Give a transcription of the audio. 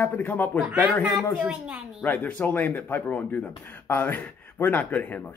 Happen to come up with better hand motions. Doing any. Right, they're so lame that Piper won't do them. We're not good at hand motions.